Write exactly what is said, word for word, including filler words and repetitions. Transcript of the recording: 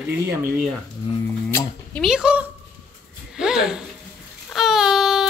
Feliz día, mi vida. ¿Y mi hijo? Oh.